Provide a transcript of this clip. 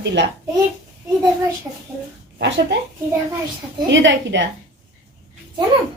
দিলা। হৃদয় ভাইয়ের সাথে খেলো। কার সাথে? হৃদয় ভাইয়ের সাথে। হৃদয় কিডা? জানেন?